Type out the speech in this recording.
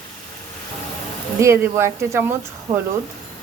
দিয়ে দেব 1 চামচ হলুদ।